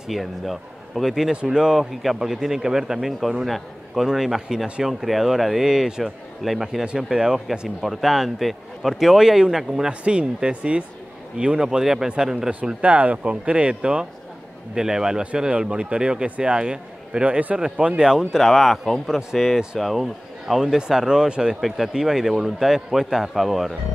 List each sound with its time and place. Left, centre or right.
0.1 s a man's voice: centre
1.3 s a man's voice: centre
6.8 s speech: centre
7.8 s a man's voice: centre
10.0 s speech: right
12.8 s speech: right
14.8 s speech: centre
18.4 s a man's voice: centre
21.5 s a man's voice: centre